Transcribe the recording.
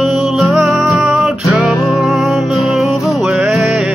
low, trouble move away.